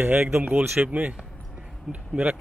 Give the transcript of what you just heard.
है एकदम गोल शेप में। मेरा।